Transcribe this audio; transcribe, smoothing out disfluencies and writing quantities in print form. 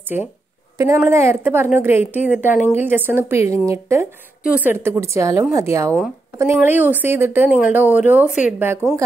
പിന്നെ നമ്മൾ നേരത്തെ പറഞ്ഞു, ഗ്രേറ്റ് ചെയ്തിട്ടാണെങ്കിൽ ജസ്റ്റ് ഒന്ന് പിഴിഞ്ഞിട്ട് ജ്യൂസ് എടുത്ത് കുടിച്ചാലും മതിയാവും. അപ്പം നിങ്ങൾ യൂസ് ചെയ്തിട്ട് നിങ്ങളുടെ ഓരോ ഫീഡ്ബാക്കും.